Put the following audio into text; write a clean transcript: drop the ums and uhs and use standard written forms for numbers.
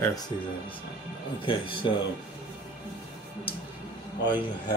Okay, so all you have.